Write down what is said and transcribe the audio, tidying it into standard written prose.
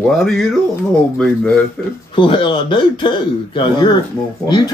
Why do you don't know me nothing? Well, I do too, because you